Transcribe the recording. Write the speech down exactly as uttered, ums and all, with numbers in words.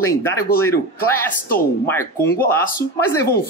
Lendário goleiro Cleston marcou um golaço, mas levou um